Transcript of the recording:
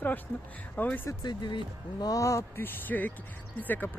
Страшно. А ось оцей, диви, лапіще які. Дивіться, яка.